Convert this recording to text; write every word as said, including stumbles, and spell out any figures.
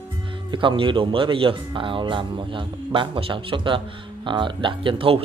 Chứ không như đồ mới bây giờ họ làm bán và sản xuất đạt doanh thu.